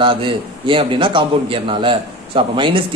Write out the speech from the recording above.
வராது. ஏன் அப்படின்னா காம்பவுண்ட் கியர்னால. ஸோ அப்போ மைனஸ்.